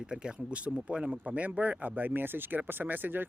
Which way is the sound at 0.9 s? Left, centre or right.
Centre.